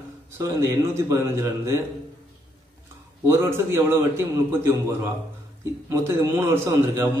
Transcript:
So இந்த 815லேருந்து ஒரு வருஷத்துக்கு எவ்வளோ வட்டி? 39 ரூபா. மொத்தம் இது 3 வருஷம் வந்திருக்கு.